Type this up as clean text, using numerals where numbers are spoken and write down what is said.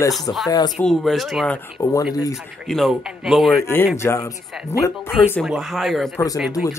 Unless it's a fast food restaurant or one of these, you know, lower end jobs. What person will hire a person to do a